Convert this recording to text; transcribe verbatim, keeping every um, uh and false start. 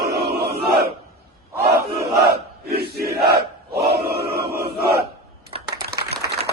Atılan işçiler onurumuzdur.